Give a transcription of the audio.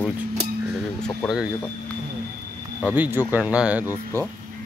বলছি এটাকে সব কটাকে ইয়ে কর। अभी जो करना है दोस्तों।